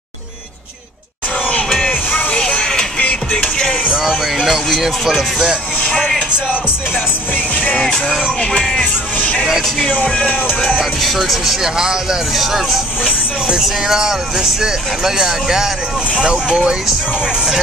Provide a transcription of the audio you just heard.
Y'all already know we in full effect. You know what I'm saying? Got the shirts and shit. Holla at the shirts. $15, that's it. I know y'all got it. No boys.